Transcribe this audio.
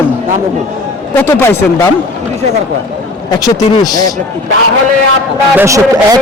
কত পাইছেন দাম? 130। দর্শক, 1।